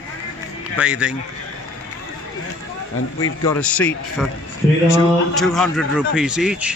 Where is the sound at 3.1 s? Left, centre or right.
Left.